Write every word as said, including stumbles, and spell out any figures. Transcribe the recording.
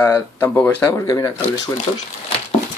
Tampoco está porque mira, cables sueltos.